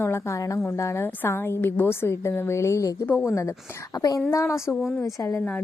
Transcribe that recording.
എന്നുള്ള കാരണം കൊണ്ടാണ് സായി ബിഗ് ബോസ് വീട്ടിൽ നിന്ന് വെളിയിലേക്ക് പോകുന്നത്. അപ്പോൾ എന്താണ് അസുഖമെന്ന് വെച്ചാൽ